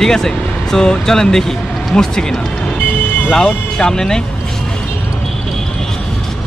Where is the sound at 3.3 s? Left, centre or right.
Left.